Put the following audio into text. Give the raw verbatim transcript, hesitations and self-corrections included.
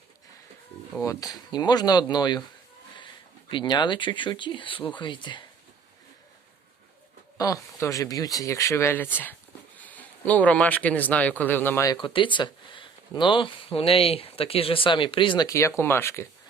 От. І можна одною. Підняли чуть-чуть і слухайте. О, теж б'ються, як шевеляться. Ну, у ромашки не знаю, коли вона має котитися, але у неї такі ж самі признаки, як у Машки.